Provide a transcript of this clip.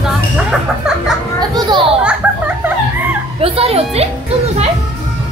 예쁘죠? 몇 살이었지? 20살?